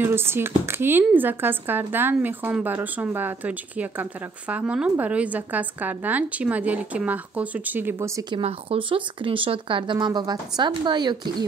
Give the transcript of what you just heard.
Русӣ қин заказ кардан, мехоҳам барошон ба тоҷикӣ якамтарак фаҳмонам. Барои заказ кардан, чӣ моделе ки маъқул шуд, чӣ либосе ки маъқул шуд, скриншот карда ман ба ватсап ё ки.